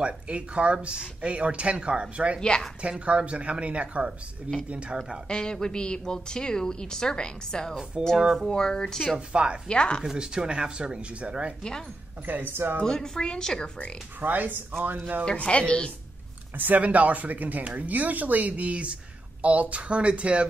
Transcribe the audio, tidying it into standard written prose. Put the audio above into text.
What, 8 carbs? 8 or 10 carbs, right? Yeah. 10 carbs and how many net carbs if you eat the entire pouch? And it would be, well, 2 each serving. So 4, 2, 4, 2. So 5. Yeah. Because there's 2.5 servings, you said, right? Yeah. Okay, so gluten-free and sugar-free. Price on those They're heavy. Is $7 for the container. Usually these alternative